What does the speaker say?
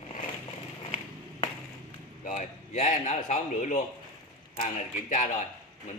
Rồi, giá em nói là 6,5 luôn. Hàng này kiểm tra rồi. Mình.